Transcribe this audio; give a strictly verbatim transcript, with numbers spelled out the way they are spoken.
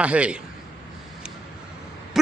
है।